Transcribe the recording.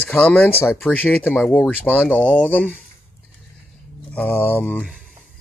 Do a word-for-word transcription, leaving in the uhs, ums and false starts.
Comments, I appreciate them. I will respond to all of them. Um,